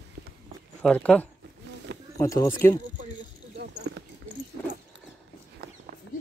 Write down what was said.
Харка. Матроскин.